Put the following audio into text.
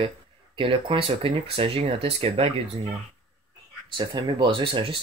Que le coin soit connu pour sa gigantesque bague d'union. Ce fameux Bowser serait juste.